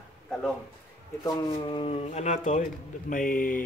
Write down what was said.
Talong. Itong ano to, may